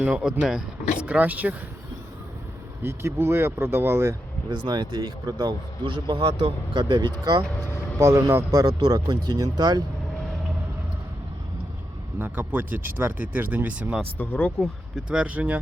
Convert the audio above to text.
Одне з кращих, які були, продавали, ви знаєте, я їх продав дуже багато. К9К, паливна апаратура Continental. На капоті четвертий тиждень 2018 року підтвердження.